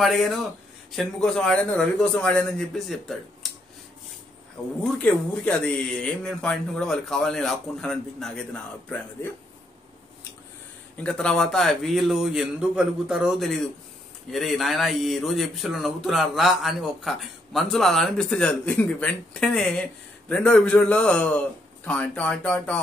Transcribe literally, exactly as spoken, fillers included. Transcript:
అడిగాను, షణ్ము కోసం ఆడాను, రవి కోసం ఆడాను అని చెప్పేసి చెప్తాడు. ఊరికే ఊరికే అది ఏం లేని పాయింట్ కూడా వాళ్ళు కావాలని లాక్కుంటున్నారు అనిపించింది నాకైతే, నా అభిప్రాయం అది. ఇంకా తర్వాత వీళ్ళు ఎందుకు అలుగుతారో తెలీదు. ఎరే నాయన ఈ రోజు ఎపిసోడ్లో నవ్వుతున్నారా అని ఒక్క మనసులో అలా అనిపిస్తే చాలు, ఇంక వెంటనే రెండో ఎపిసోడ్లో టాయ్ టాయ్ toy.